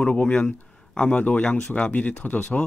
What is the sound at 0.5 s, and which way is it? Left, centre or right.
A man's voice, left.